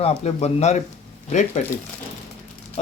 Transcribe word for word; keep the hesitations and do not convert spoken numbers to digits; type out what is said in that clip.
आपले बनणारे bread patties.